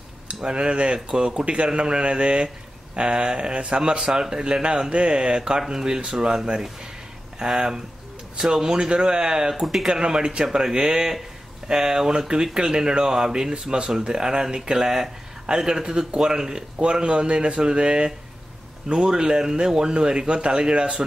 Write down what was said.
என்னது குட்டிக்கரணம் என்னது? Summer salt இல்லைன்னா வந்து காட்டன் வீல் சொல்லுவாங்க அது மாதிரி. ஸோ 3 தடவை குட்டிக்கரணம் அடித்த பிறகு உனக்கு விக்கல் நின்றுடும் அப்படின்னு சும்மா சொல்லுது. ஆனால் நிற்கலை. அதுக்கு அடுத்தது குரங்கு. குரங்கு வந்து என்ன சொல்லுது? 100லேருந்து 1 வரைக்கும் தலைகீழாக.